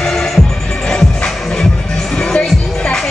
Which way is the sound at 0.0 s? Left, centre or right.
Centre.